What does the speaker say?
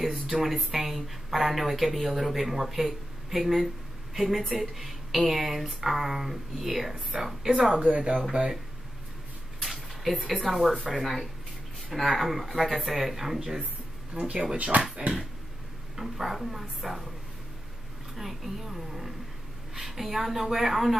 Is doing its thing, but I know it could be a little bit more pigmented, and yeah, so it's all good though, but it's gonna work for the night. And I'm like I said, I'm just, I don't care what y'all say. I'm proud of myself. I am. And y'all know what? I don't know.